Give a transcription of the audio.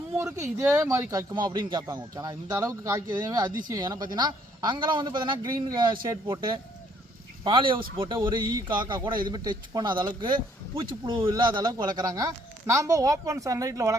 நம்ம ஊருக்கு இதே மாதிரி காய்க்குமா அப்படின்னு கேட்பாங்க. ஓகேனா இந்த அளவுக்கு காய்க்கிறதே அதிசயம். ஏன்னா பார்த்தீங்கன்னா அங்கெல்லாம் வந்து பார்த்தீங்கன்னா க்ரீன் ஷேட் போட்டு பாலி ஹவுஸ் போட்டு ஒரு ஈ காக்கா கூட எதுவுமே டச் பண்ணாத அளவுக்கு பூச்சி புழு இல்லாத அளவுக்கு வளர்க்குறாங்க. நாம் ஓப்பன் சன்லைட்டில்.